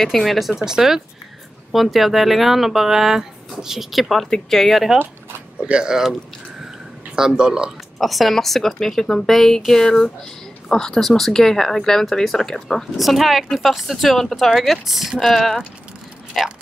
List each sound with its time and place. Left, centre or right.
0.0 s speech: centre
0.6 s speech: centre
1.7 s speech: centre
5.6 s speech: right
7.2 s speech: centre
8.0 s speech: centre
11.0 s speech: centre
12.9 s speech: centre